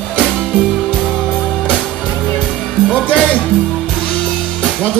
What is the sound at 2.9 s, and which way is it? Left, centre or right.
Music, centre.